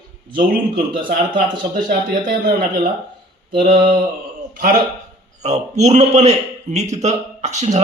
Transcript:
जवळून करतो असा अर्थ आता शब्दाचा अर्थ येता येणार ना आपल्याला. तर फार पूर्णपणे मी तिथं अक्षीण झाला.